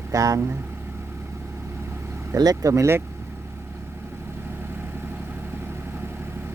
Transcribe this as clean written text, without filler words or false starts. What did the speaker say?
กลางนะ จะเล็กก็ไม่เล็ก